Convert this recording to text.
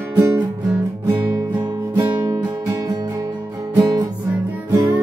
Segala.